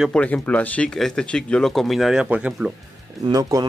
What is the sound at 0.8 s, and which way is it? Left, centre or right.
Speech, centre.